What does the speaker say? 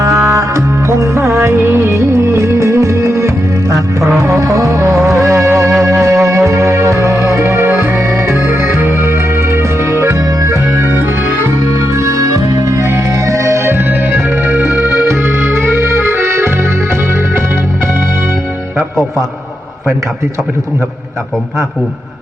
คงไม่ ตัดรอน ครับก็ฝากแฟนคลับที่ชอบเป็นลูกทุ่งครับจากผมภาคภูมิ